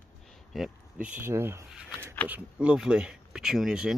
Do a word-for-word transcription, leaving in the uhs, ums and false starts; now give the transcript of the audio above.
Yep, this is a got some lovely petunias in.